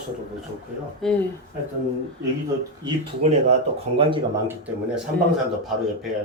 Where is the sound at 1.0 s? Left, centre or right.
Centre.